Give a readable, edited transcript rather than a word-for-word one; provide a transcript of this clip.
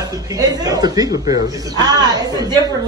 Is it? It's a peak lapels. Ah, it's a different.